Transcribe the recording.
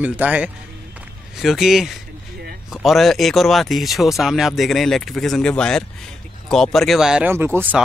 मिलता है। क्योंकि और एक और बात, ये जो सामने आप देख रहे हैं इलेक्ट्रिफिकेशन के वायर, कॉपर के वायर हैं, बिल्कुल साफ।